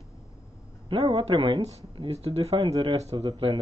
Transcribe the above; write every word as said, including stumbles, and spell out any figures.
Now what remains is to define the rest of the planar.